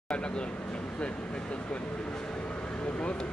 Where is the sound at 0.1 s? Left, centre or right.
Left.